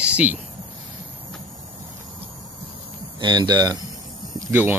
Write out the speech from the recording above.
And good one.